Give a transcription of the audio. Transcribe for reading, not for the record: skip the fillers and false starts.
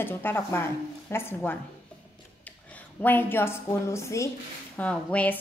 Chúng ta đọc bài Lesson 1. Where your school, Lucy? Where?